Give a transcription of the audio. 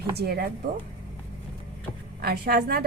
ভিজিয়ে রাখবো। আর সাজনা।